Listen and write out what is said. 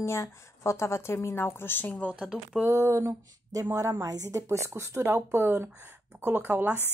Faltava terminar o crochê em volta do pano, demora mais. E depois costurar o pano, colocar o lacinho.